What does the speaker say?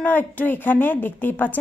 একটু এখানে দেখতেই পাচ্ছেন।